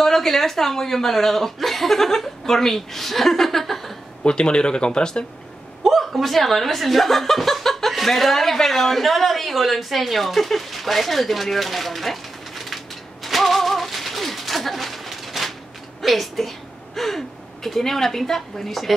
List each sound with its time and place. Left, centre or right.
0.0 s speech: centre
4.2 s speech: left
5.9 s a woman's voice: centre